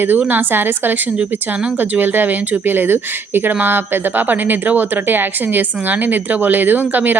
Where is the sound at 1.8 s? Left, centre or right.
Right.